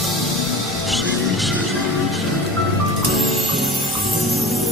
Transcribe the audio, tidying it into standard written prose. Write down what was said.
Sin City.